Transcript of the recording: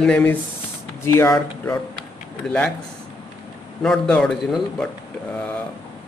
Name is gr.relax, not the original, but.